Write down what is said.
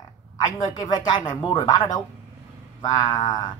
Anh ơi, cái ve chai này mua rồi bán ở đâu? Và.